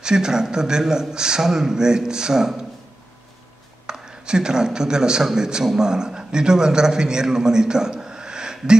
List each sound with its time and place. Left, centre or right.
0.0 s a man's voice: centre
3.8 s a man's voice: centre